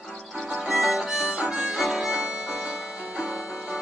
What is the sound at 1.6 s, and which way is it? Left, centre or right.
Harmonica, centre.